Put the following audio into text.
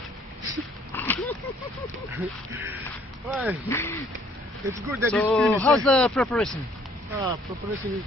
Well, it's good that it's finished. So, how's the preparation? Preparation is